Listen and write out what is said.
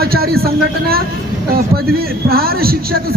कर्मचारी संघटना, पदवी प्रहार शिक्षक.